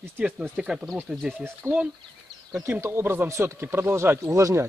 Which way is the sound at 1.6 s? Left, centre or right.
Right.